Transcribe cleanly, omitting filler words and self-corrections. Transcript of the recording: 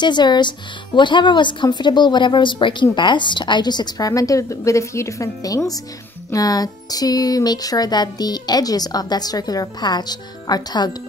Scissors, whatever was comfortable, whatever was working best. I just experimented with a few different things to make sure that the edges of that circular patch are tucked.